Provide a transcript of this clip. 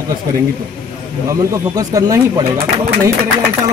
Focus करेंगी तो government को फोकस करना ही पड़ेगा। अगर वो नहीं करेगा ऐसा।